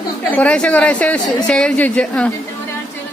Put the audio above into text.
കുറേശ്ശെ കുറേശ്ശെ ശേഖരിച്ച് വെച്ച്. ആ.